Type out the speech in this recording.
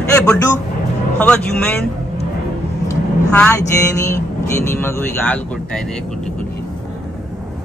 ಏ bud, how are you man? Hi Jenny. Jenny ಮಗುವಿಗೆ ಹಾಲು ಕೊಡ್ತಾ ಇದೆ, ಕೊಡ್ಲಿ ಕೊಡ್ಲಿ.